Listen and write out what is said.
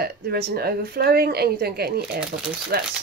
the resin overflowing and you don't get any air bubbles. So that's